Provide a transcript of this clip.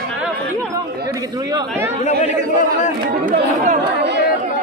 Yuk dikit dulu yuk. Udah, dikit dulu. Dikit dulu.